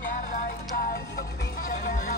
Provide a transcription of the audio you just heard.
Mierda y cae su pinche.